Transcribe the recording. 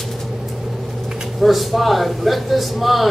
Verse 5, let this mind